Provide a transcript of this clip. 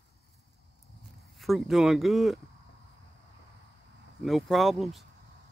Fruit doing good. No problems.